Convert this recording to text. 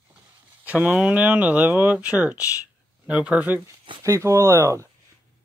Come on down to Level Up Church. No perfect people allowed.